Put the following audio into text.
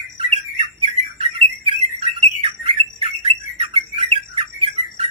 (no speech)